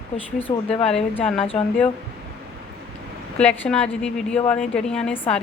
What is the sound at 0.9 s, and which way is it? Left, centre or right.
Speech, centre.